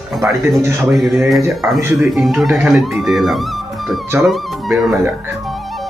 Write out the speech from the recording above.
বাড়িতে নিচে সবাই রেডি হয়ে গেছে, আমি শুধু ইন্ট্রোটা এখানে দিতে এলাম। তো চলো বেরোনো যাক।